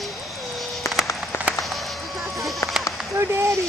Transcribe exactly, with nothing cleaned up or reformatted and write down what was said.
Go, Daddy.